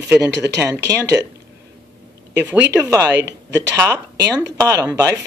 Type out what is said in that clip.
Fit into the 10, can't it? If we divide the top and the bottom by